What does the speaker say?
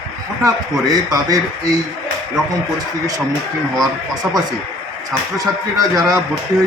হঠাৎ করে তাদের এই রকম পরিস্থিতির সম্মুখীন হওয়ার পাশাপাশি ছাত্রছাত্রীরা যারা ভর্তি হয়ে।